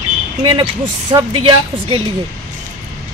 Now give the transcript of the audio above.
मैंने कुछ सब दिया उसके लिए।